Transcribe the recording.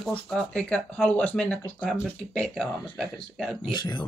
Koska, eikä haluaisi mennä, koska hän myöskin pelkää hammaslääkärissä käyntiä. No se on.